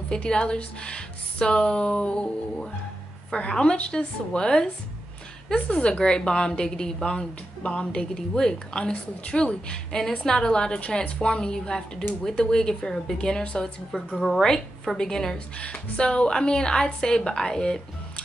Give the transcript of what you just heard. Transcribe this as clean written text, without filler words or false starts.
$50. So for how much this was, this is a great bomb diggity bomb diggity wig, honestly, truly. And it's not a lot of transforming you have to do with the wig if you're a beginner, so it's great for beginners. So I mean, I'd say buy it.